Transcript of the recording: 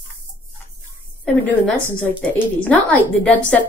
They've been doing that since like the 80s. Not like the dubstep.